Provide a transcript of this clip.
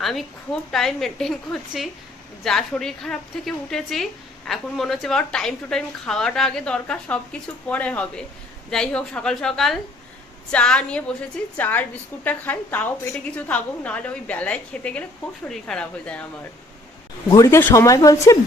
আমি খুব time maintain করছি, যা শরীর খারাপ থেকে উঠেছি এখন মনে হচ্ছে বাবা time to time খাওয়াটা আগে দরকার, সব কিছু পরে হবে। যাই হোক, সকাল সকাল চা নিয়ে বসেছি, চা আর বিস্কুটটা খাই, তাও পেটে কিছু থাকুক, নাহলে ওই বেলায় খেতে গেলে খুব শরীর খারাপ হয়ে যায় আমার। ঘড়িতে সময় বলছে।